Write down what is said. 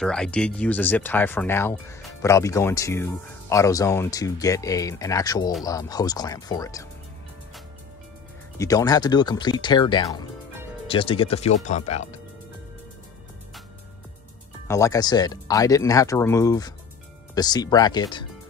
I did use a zip tie for now, but I'll be going to AutoZone to get an actual hose clamp for it. You don't have to do a complete tear down just to get the fuel pump out. Now, like I said, I didn't have to remove the seat bracket.